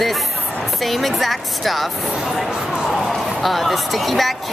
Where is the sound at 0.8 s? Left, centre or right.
Centre.